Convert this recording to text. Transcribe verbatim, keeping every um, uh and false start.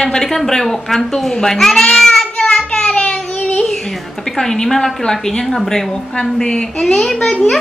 Yang tadi kan brewokan tuh banyak. Ada yang laki-laki, ada yang ini. Iya, tapi kali ini mah laki-lakinya nggak brewokan deh. Ini bajunya.